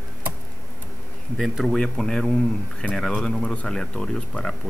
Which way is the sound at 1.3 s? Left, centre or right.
Centre.